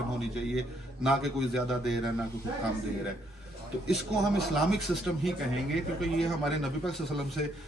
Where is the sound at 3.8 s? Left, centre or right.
Centre.